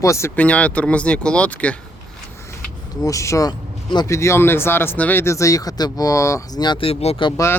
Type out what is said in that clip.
Спосіб міняю тормозні колодки, тому що на підйомник зараз не вийде заїхати, бо знятий блок АБС.